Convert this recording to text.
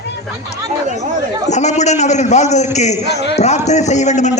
நலமுடன் அவர்கள் வாழ்வதற்கு பிரார்த்தனை செய்ய வேண்டும்.